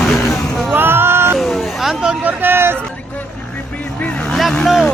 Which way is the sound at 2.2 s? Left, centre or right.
Right.